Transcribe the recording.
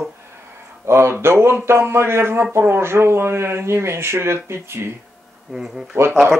Да он там, наверное, прожил не меньше лет 5. Угу. Вот. А.